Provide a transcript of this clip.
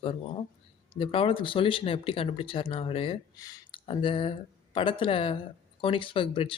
வருவோம். இந்த ப்ராப்ளத்துக்கு சொல்யூஷனை எப்படி கண்டுபிடிச்சாருன்னா, அவர் அந்த படத்தில் கோனிக்ஸ்பர்க் பிரிட்ஜ்.